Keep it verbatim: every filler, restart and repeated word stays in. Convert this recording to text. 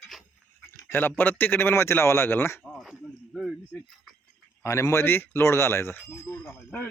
ह्याला परत तिकडे पण माती लावावं लागेल ना? हा, तिकडे. आणि मध्ये लोड घालायचा. मग लोड घालायचा.